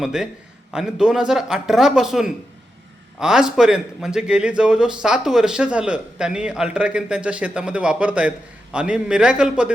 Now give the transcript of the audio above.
मध्ये आणि 2018पासून आजपर्यंत, म्हणजे गेली जवळजवळ 7 वर्ष झालं त्यांनी अल्ट्राकेन त्यांच्या शेतामध्ये वापरतायत आणि मिरॅकल पद्धती.